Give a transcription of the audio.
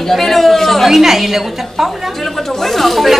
Pero Y nadie le gusta el Paula. Yo lo encuentro bueno.